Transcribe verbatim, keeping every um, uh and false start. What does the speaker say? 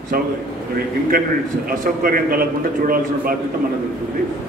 సౌ ఇన్కన్వీనియన్స్ అసౌకర్యం కలగకుండా చూడాల్సిన బాధ్యత మనది ఉంటుంది.